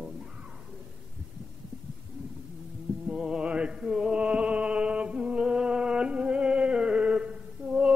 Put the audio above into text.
My governor.